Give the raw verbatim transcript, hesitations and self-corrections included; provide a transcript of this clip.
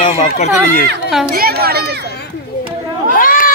आप करते रहिए।